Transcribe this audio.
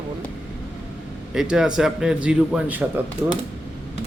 এটা আছে আপনার 0.77।